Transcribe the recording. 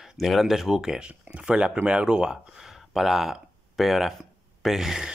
De grandes buques. Fue la primera grúa para